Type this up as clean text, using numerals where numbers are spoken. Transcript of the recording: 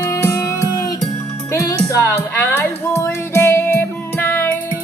Biết còn ai vui đêm nay.